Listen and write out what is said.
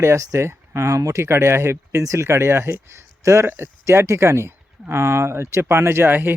असते, मोठी काडी आहे, पेन्सिल काडी आहे, तर त्या ठिकाणी चे पानं जे आहे.